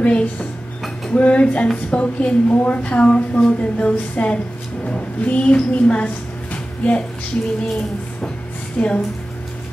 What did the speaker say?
Race, words unspoken more powerful than those said. Leave we must, yet she remains still.